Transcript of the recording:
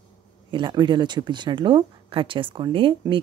ఇలా వీడియోలో చూపించినట్లు కట్ చేసుకోండి. మీ